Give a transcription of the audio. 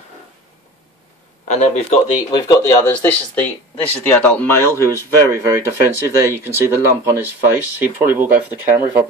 And then we've got the others. This is the adult male who is very, very defensive. There you can see the lump on his face. He probably will go for the camera if I